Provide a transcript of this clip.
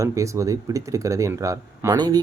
பேசுவது பிடித்திருக்கிறது என்றார். மனைவி.